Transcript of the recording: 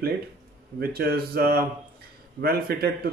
Plate, which is well fitted to